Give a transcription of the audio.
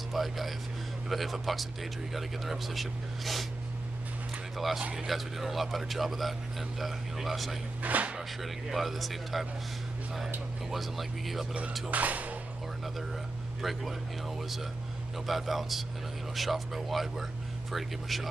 By a guy, if a puck's in danger, you got to get in the right position. I think the last few games, guys, we did a lot better job of that. And last night was frustrating, but at the same time, it wasn't like we gave up another 2-on-1 goal or another breakaway. It was a bad bounce and a shot from out wide where Ferdy gave him a shot.